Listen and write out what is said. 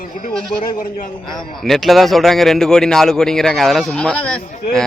9 ரூபாய் குறைஞ்சு வாங்க முடியாது. நெட்டில் தான் சொல்கிறாங்க 2 கோடி 4 கோடிங்கிறாங்க. அதெல்லாம் சும்மா.